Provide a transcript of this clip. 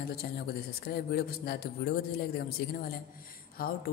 तो चैनल को दे subscribe, video पसंद आए तो वीडियो को लाइक। हम सीखने वाले हैं how to.